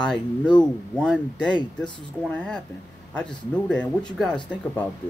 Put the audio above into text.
I knew one day this was going to happen. I just knew that. And what you guys think about this?